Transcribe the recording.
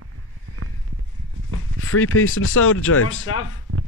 Three piece and soda, James. Sav.